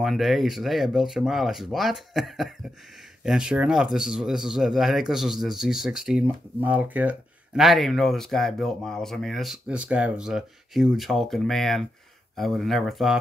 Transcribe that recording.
One day he says, "Hey, I built your model." I said, "What?" And sure enough, this is it. I think this was the Z16 model kit. And I didn't even know this guy built models. I mean, this guy was a huge hulking man. I would have never thought.